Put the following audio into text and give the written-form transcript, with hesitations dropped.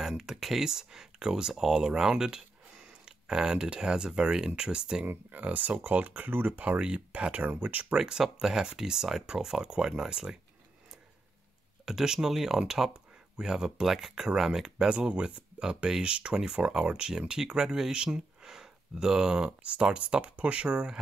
And the case goes all around it, and it has a very interesting so-called Clou de Paris pattern, which breaks up the hefty side profile quite nicely. Additionally, on top, we have a black ceramic bezel with a beige 24-hour GMT graduation. The start-stop pusher